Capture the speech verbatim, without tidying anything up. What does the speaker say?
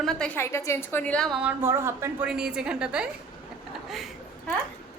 না, তাই শাড়িটা চেঞ্জ করে নিলাম। আমার বড় হাফ প্যান্ট পরে নিয়েছে এখানটাতে। হ্যাঁ।